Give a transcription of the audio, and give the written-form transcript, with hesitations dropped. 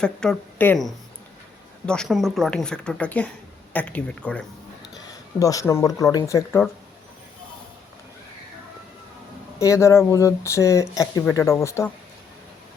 Factor 10, 10 নম্বর clotting ফ্যাক্টরটাকে activate করে। 10 নম্বর clotting factor, এ দ্বারা বোঝাচ্ছে অ্যাক্টিভেটেড অবস্থা।